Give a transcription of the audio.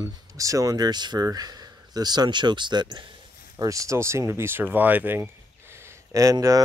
Cylinders for the sunchokes that are still seem to be surviving. And